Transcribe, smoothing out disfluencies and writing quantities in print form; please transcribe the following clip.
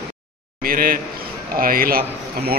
మీరే ఇలా.